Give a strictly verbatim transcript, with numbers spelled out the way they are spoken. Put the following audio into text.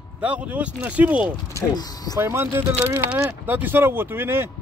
دا خو دې اوس نصیب و. پیمان دې درله وینه، دا دې سره ووتو وینې.